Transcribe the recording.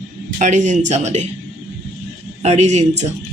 2.5 इंचामध्ये, 2.5 inch.